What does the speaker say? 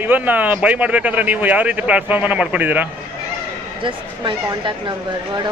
ಇವನ್ನ ಬೈ ಮಾಡಬೇಕಂದ್ರೆ ನೀವು ಯಾವ ರೀತಿ ಪ್ಲಾಟ್ಫಾರ್ಮನ್ನು ಮಾಡ್ಕೊಂಡಿದ್ದೀರಾ? Just my contact number, word.